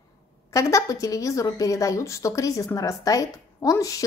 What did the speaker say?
Когда по телевизору передают, что кризис нарастает, он